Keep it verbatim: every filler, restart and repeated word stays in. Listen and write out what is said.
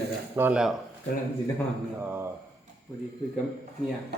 นอนแล้ว กำลังสินอน อ๋อ พอดีคุยกับเมีย